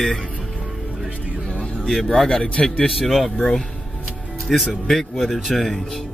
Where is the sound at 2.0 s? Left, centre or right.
Centre.